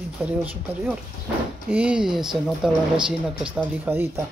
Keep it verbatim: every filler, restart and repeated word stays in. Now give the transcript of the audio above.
Inferior, superior. Y se nota la resina que está lijadita.